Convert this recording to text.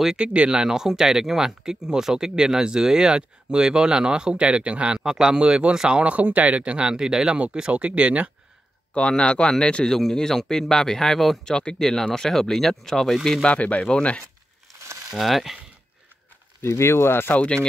Cái kích điện là nó không chạy được các bạn. Một số kích điện là dưới 10V là nó không chạy được chẳng hạn, hoặc là 10V 6 nó không chạy được chẳng hạn, thì đấy là một cái số kích điện nhé. Còn các bạn nên sử dụng những cái dòng pin 3,2V cho kích điện là nó sẽ hợp lý nhất so với pin 3,7V này. Đấy. Review sâu cho anh.